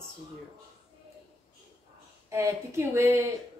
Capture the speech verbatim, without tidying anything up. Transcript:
Studio. Uh, pikin wey.